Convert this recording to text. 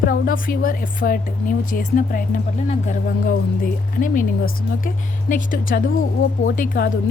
Proud of your effort, నీవు చేసిన ప్రయత్నం పట్ల నాకు గర్వంగా ఉంది అనే మీనింగ్ వస్తుంది. ఓకే, నెక్స్ట్ చదువు ఓ పోటీ కాదు.